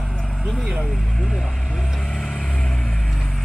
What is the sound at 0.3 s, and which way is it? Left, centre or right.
Vehicle, right.